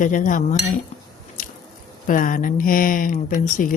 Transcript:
ก็จะทำให้ ปลานั้นแห้งเป็นสี